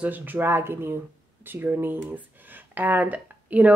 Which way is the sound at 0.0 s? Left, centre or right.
Right.